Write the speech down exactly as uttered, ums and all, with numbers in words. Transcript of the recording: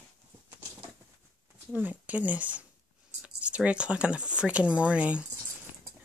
Oh my goodness. It's three o'clock in the freaking morning.